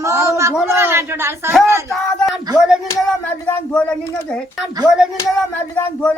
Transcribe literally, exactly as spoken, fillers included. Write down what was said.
మా కుర్రోళ్ళు అంటున్నాడు. ఏ కాదా, జోలే నిన్నదా మల్లిగాని జోలే నిన్నదే జోలే నిన్నదా మల్లిగాని జోలే.